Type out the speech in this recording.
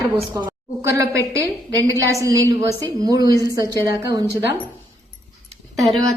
పోసుకోవాలి. కుక్కర్లో పెట్టి 2 గ్లాసులు నీళ్లు పోసి 3 విజిల్స్ వచ్చేదాకా ఉంచుదాం. తర్వాత.